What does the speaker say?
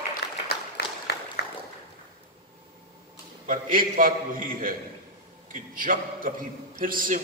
पर एक बात वही है कि जब कभी फिर से।